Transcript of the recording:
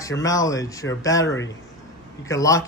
Your mileage, your battery. You can lock